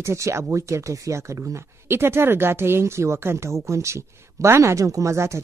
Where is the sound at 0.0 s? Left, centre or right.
Right.